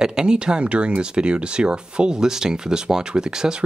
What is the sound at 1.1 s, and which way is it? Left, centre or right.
Speech, right.